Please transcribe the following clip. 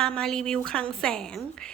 มารีวิวคลังแสง